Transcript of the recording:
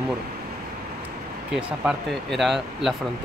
Muro, que esa parte era la frontera.